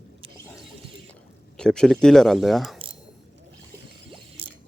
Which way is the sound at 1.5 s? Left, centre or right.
Centre.